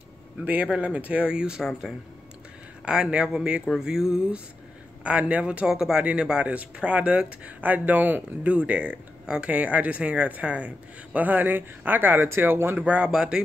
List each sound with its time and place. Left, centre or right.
0.7 s speech: right
1.6 s speech: centre
2.8 s speech: centre
3.7 s speech: centre
5.0 s speech: right
5.7 s speech: centre; by 10.7 s right
11.1 s speech: right
12.7 s speech: right
13.1 s speech: centre